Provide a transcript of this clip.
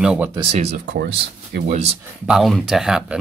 Know what this is, of course. It was bound to happen.